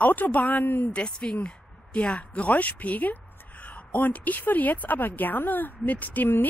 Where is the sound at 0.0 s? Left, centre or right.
Left.